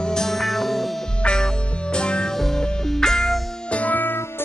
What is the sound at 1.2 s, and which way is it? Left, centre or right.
Music, centre.